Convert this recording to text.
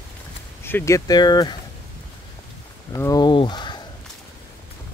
Should get there, oh,